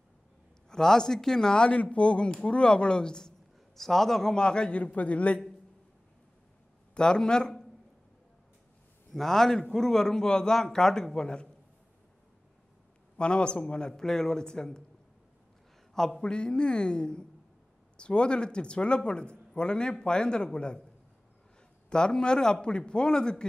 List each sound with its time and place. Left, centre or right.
0.7 s a man's voice: centre; by 5.4 s left
6.9 s a man's voice: centre
9.1 s a man's voice: centre
13.2 s a man's voice: centre
15.9 s a man's voice: centre
16.2 s a man's voice: centre
21.8 s a man's voice: centre